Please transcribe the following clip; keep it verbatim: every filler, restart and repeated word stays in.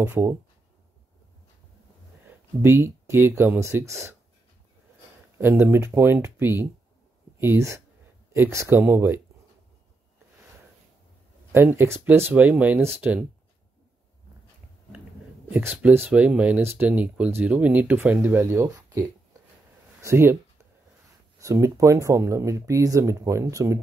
four, B k comma six, and the midpoint P is x comma y, and x plus y minus ten, x plus y minus ten equals zero. We need to find the value of k. So here, so midpoint formula, mid P is the midpoint, so mid